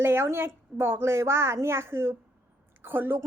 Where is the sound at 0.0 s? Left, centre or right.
Right.